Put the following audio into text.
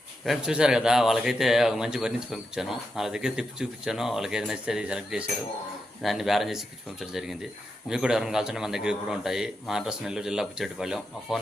Friends చూశారు కదా, వాళ్ళకైతే ఒక మంచి బర్రించి పంపించాను. వాళ్ళ దగ్గర తిప్పి చూపించాను. వాళ్ళకి ఏది నచ్చితే అది సెలెక్ట్ చేశారు. దాన్ని బేరం చేసి ఇప్పించి పంపించడం జరిగింది. మీకు కూడా ఎవరైనా కావాల్సింటే మన దగ్గర ఎప్పుడు ఉంటాయి. మా అడ్రస్ నెల్లూరు జిల్లా బుచ్చిరెడ్డిపాలెం. మా ఫోన్.